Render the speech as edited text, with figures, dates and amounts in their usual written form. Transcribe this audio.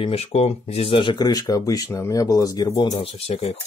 Ремешком. Здесь даже крышка обычная. У меня была с гербом, там со всякой.